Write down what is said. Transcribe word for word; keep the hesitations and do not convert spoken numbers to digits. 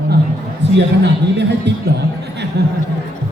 เชียร์ขนาดนี้ไม่ให้ติ๊บเหรอ